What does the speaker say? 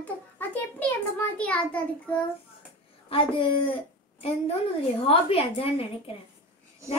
அது எப்படி அந்த மாதிரி அது அதுக்கு? அது எந்த ஒரு ஹாபி அதான் நினைக்கிறேன்.